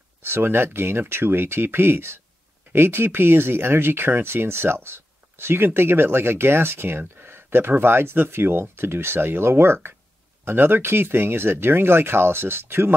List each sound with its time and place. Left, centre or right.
0.2 s speech: right